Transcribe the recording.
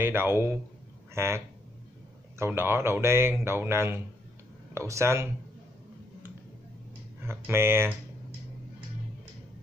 Đậu hạt, đậu đỏ, đậu đen, đậu nành, đậu xanh, hạt mè.